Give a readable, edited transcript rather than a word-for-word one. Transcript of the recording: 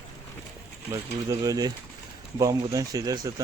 Bak, burada böyle bambudan şeyler satan.